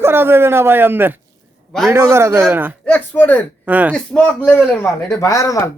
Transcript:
করা যাবে না ভাই, আপনার ভিডিও করা যাবে না। এক্সপোর্টের স্মোক লেভেলের মাল, এটা ভাইয়ের মাল।